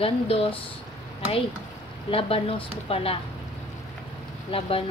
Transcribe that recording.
Gandos. Ay, labanos po pala. Labanos.